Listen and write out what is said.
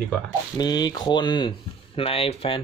ดีกว่า มีคนในแฟน